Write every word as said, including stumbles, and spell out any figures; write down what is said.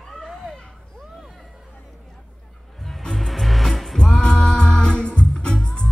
Why?